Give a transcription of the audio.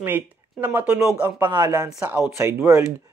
Mate na matunog ang pangalan sa outside world.